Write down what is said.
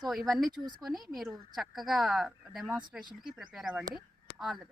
So ఇవన్నీ చూసుకొని మీరు చక్కగా డెమాన్స్ట్రేషన్కి ప్రిపేర్ అవ్వండి. All the best.